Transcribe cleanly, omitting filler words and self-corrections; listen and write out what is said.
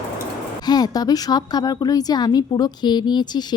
হ্যাঁ, তবে সব খাবারগুলোই যে আমি পুরো খেয়ে নিয়েছি।